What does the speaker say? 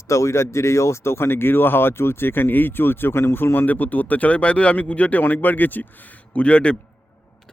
ওই রাজ্যের এই অবস্থা, ওখানে গেরুয়া হাওয়া চলছে, এখানে এই চলছে, ওখানে মুসলমানদের প্রতি অত্যাচার হয়। বাই the আমি গুজরাটে অনেকবার গেছি। গুজরাটে।